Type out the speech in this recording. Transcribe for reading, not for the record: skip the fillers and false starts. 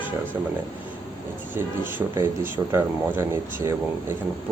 আছে, মানে এই যে দৃশ্যটা, এই দৃশ্যটার মজা নিচ্ছে এবং এখানে।